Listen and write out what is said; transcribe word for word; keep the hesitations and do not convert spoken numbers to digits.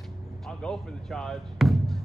I'll go for the charge.